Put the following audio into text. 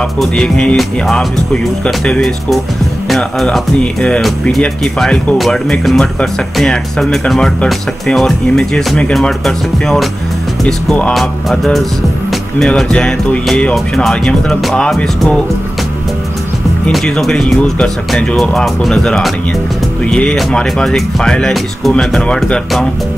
आपको दिए गए हैं। आप इसको यूज़ करते हुए इसको अपनी PDF की फ़ाइल को वर्ड में कन्वर्ट कर सकते हैं, एक्सेल में कन्वर्ट कर सकते हैं और इमेजेस में कन्वर्ट कर सकते हैं। और इसको आप अदर्स में अगर जाएं तो ये ऑप्शन आ गया, मतलब आप इसको इन चीज़ों के लिए यूज़ कर सकते हैं जो आपको नज़र आ रही हैं। तो ये हमारे पास एक फ़ाइल है, इसको मैं कन्वर्ट करता हूँ।